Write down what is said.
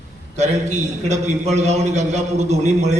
कारण की इकडं पिंपळगाव आणि गंगापूर दोन्ही मळे.